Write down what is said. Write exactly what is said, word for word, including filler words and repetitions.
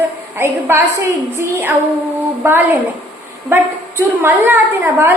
ಐಗ್ ಭಾಷೆ ಇಜ್ಜಿ, ಅವು ಬಾಲೆನೆ. ಬಟ್ ಚೂರು ಮಲ್ಲ ಆತಿನ ಬಾಲೆ.